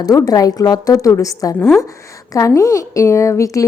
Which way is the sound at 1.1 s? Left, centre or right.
Left.